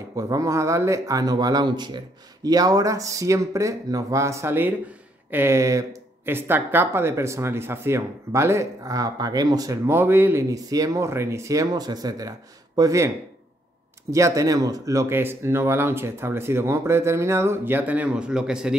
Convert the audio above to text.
Pues vamos a darle a Nova Launcher y ahora siempre nos va a salir esta capa de personalización, ¿vale? Apaguemos el móvil, iniciemos, reiniciemos, etcétera. Pues bien, ya tenemos lo que es Nova Launcher establecido como predeterminado, ya tenemos lo que sería